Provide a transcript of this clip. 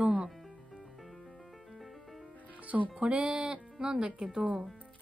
どうも。そう、これなんだけど、